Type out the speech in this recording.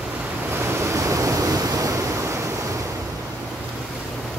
(no speech)